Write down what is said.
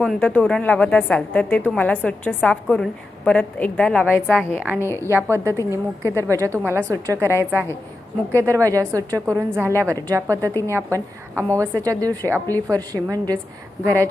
कोणतं तोरण लावत असाल तर ते तुम्हाला स्वच्छ साफ करून परत एकदा लावायचं आहे आणि या पद्धतीने मुख्य दरवाजा तुम्हाला स्वच्छ करायचा आहे. मुख्य दरवाजा स्वच्छ करून झाल्यावर ज्या पद्धतीने आपण अमावस्येच्या दिवशी आपली फरशी म्हणजेच घराची.